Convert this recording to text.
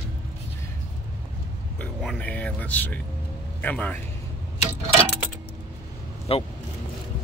With one hand, let's see. Come on. Nope.